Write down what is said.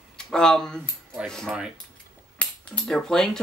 Like Mike. They're playing